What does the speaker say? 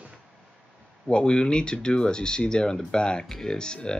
What we will need to do, as you see there on the back, is